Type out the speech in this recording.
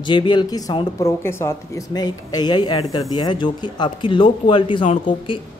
JBL की sound pro के साथ इसमें एक AI add कर दिया है जो कि आपकी low quality sound को की